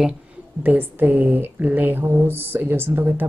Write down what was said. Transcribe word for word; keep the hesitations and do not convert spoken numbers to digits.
Desde lejos. Yo siento que esta